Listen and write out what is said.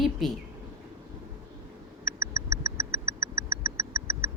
P.